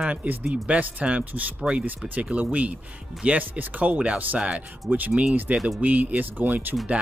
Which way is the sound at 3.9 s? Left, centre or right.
Centre.